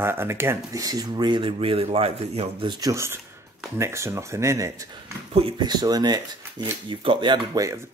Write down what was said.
And again, this is really, really light. You know, there's just next to nothing in it. Put your pistol in it, you've got the added weight of the